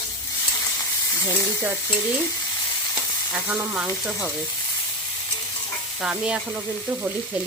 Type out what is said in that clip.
ভেন্ডি চচ্চড়ি, এখনও মাংস হবে। তো আমি এখনও কিন্তু হোলি খেলি।